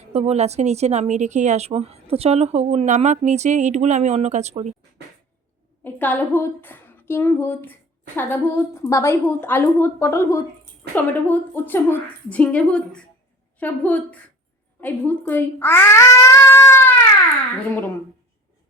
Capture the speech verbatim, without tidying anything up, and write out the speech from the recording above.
তো বল আজকে নিচে নামিয়ে রেখেই আসবো। তো চলো, ও নামাক নিচে ইটগুলো, আমি অন্য কাজ করি। এই কালো ভূত, কিং ভূত, সাদা ভূত, বাবাই ভূত, আলু ভূত, পটল ভূত, টমেটো ভূত, উচ্ছে ভূত, ঝিঙ্গে ভূত, সব ভূত। এই ভূত কই? গুরুম গুরুম।